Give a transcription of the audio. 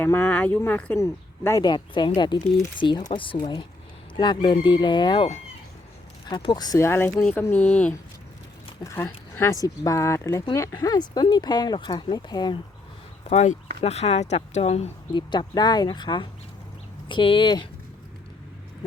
มาอายุมากขึ้นได้แดดแสงแดดดีๆ สีเขาก็สวย รากเดินดีแล้ว ค่ะพวกเสืออะไรพวกนี้ก็มี นะคะ50 บาทอะไรพวกเนี้ย50ก็ไม่แพงหรอกค่ะ ไม่แพง พอราคาจับจองหยิบจับได้นะคะ โอเค